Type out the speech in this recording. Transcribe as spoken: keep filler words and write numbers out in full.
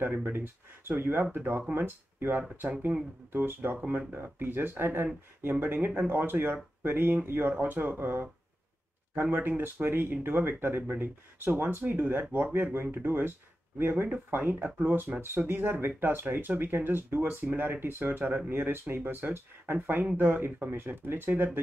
embeddings. So you have the documents, you are chunking those document uh, pieces and, and embedding it, and also you are querying, you are also uh, converting this query into a vector embedding. So once we do that, what we are going to do is we are going to find a close match. So these are vectors, right? So we can just do a similarity search or a nearest neighbor search and find the information. Let's say that the